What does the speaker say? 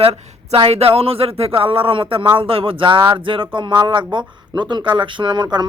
চাহিদা অনুযায়ী থেকে আল্লাহর রহমতে মাল দেব, যার যেরকম মাল লাগবো নতুন কালেকশনের মনে করেন।